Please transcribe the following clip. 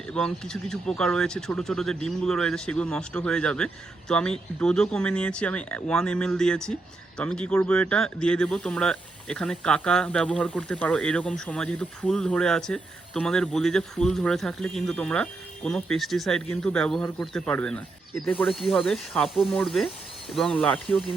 এবং কিছু কিছু পোকা রয়েছে, ছোট ছোট যে ডিমগুলো রয়েছে সেগুলো নষ্ট হয়ে যাবে। তো আমি ডোজও কমে নিয়েছি, আমি 1 ml দিয়েছি। তো আমি কি করব, এটা দিয়ে দেবো। তোমরা এখানে কাকা ব্যবহার করতে পারো এরকম সময়, যেহেতু ফুল ধরে আছে। তোমাদের বলি যে ফুল ধরে থাকলে কিন্তু তোমরা কোনো পেস্টিসাইড কিন্তু ব্যবহার করতে পারবে না। এতে করে কি হবে, সাপও মরবে এবং লাঠিও কিন্তু।